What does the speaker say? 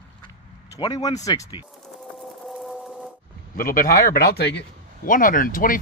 2160. A little bit higher, but I'll take it. 120.